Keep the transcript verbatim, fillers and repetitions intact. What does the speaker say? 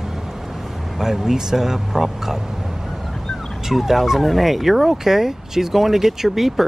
By Lisa Prokop. two thousand eight. You're okay. She's going to get your beeper.